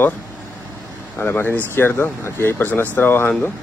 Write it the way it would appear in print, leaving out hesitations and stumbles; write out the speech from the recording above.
A la margen izquierda, aquí hay personas trabajando.